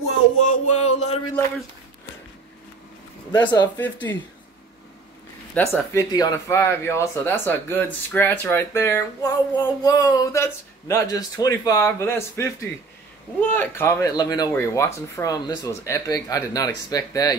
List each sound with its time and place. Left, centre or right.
0.4 s music: left
3.3 s speech: centre
5.5 s speech: centre